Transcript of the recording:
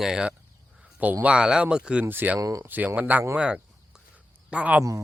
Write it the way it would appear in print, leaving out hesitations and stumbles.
ไงฮะ ผมว่าแล้วเมื่อคืนเสียงมันดังมาก ตั้ม